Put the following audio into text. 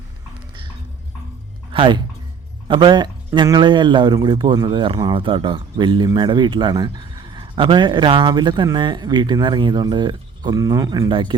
Hi, അപ്പോൾ ഞങ്ങൾ എല്ലാവരും കൂടി പോകുന്നത് എറണാകുളത്താട്ടോ, വല്യമ്മയുടെ വീട്ടിലാണ്. അപ്പോൾ രാവിലെ തന്നെ വീട്ടിൽ നിന്ന് ഇറങ്ങിയതുകൊണ്ട് ഒന്നും ഉണ്ടാക്കിയില്ല.